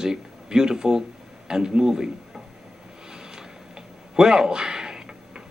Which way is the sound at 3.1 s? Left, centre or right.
Centre.